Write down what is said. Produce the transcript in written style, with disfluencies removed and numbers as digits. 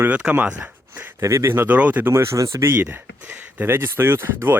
Від КАМАЗа. Та вибіг на дорогу, ти думаєш, що він собі їде. Та виді стоять двоє.